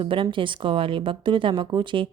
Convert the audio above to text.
శుభ్రం చేసుకోవాలి. భక్తులు తమకు.